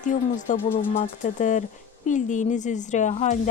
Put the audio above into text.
Videomuzda bulunmaktadır. Bildiğiniz üzere Hande.